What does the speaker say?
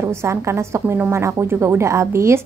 Barusan karena stok minuman aku juga udah habis.